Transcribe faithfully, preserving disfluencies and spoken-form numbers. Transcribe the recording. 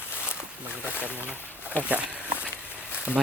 ก็จะ